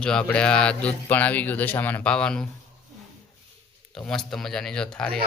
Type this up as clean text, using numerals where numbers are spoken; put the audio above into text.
જો આપણે આ દૂધ પણ આવી ગયું દશામાને પાવાનું. તો મસ્ત મજાની જો થાળી.